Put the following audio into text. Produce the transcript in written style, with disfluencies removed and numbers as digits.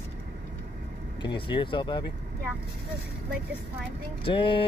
Can you see yourself, Abby? Yeah, just like this slime thing. Dang.